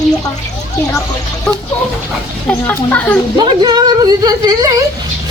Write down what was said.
Bakit gano'n mag sila eh?